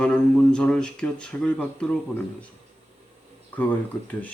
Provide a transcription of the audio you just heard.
문선을 시켜 책을 받들어 보내면서 그걸 끝에.